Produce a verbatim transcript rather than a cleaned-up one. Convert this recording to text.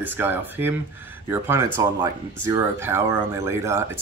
This guy off him. Your opponent's on like zero power on their leader. It's